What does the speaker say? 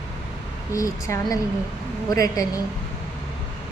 ఈ ఛానల్ని ఊరటని.